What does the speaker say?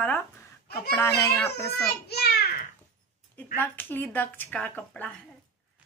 सारा कपड़ा है यहाँ पे सब, इतना खलीदक्ष का कपड़ा है।